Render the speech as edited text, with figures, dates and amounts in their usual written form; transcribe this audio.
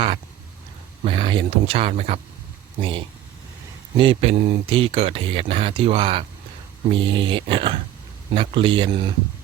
ติ ไหมฮะเห็นธงชาติไหมครับ นี่เป็นที่เกิดเหตุนะฮะที่ว่า มี นักเรียน